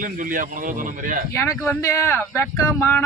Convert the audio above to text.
சொல்லி போன தடவை சொன்ன மாதிரியா? எனக்கு வந்து வெக்கம் மானம்.